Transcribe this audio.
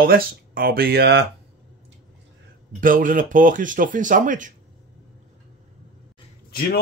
All this, I'll be building a pork and stuffing sandwich. Do you know